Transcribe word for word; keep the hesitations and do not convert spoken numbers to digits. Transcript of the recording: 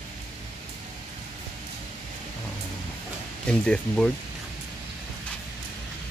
Uh, M D F board.